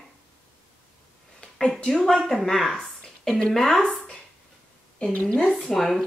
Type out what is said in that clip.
I do like the mask. And the mask in this one with